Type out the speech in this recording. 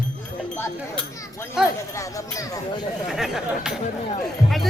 பாத்து ஒண்ணு.